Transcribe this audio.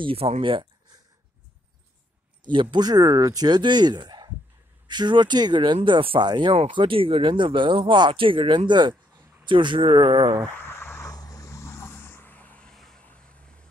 一方面，也不是绝对的，是说这个人的反应和这个人的文化，这个人的就是。